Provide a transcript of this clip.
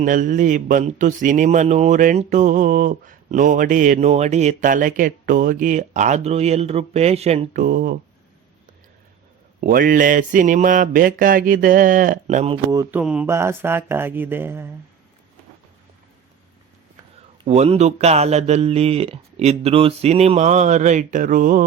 ನಲ್ಲಿ ಬಂತು ಸಿನಿಮಾ 108. ನೋಡಿ ನೋಡಿ ತಲೆ ಕೆಟ್ಟೋಗಿ ಆದರೂ ಎಲ್ಲರೂ ಪೇಷಂಟು. ಒಳ್ಳೆ ಸಿನಿಮಾ ಬೇಕಾಗಿದೆ, ನಮಗೂ ತುಂಬ ಸಾಕಾಗಿದೆ. ಒಂದು ಕಾಲದಲ್ಲಿ ಇದ್ರು ಸಿನಿಮಾ ರೈಟರು.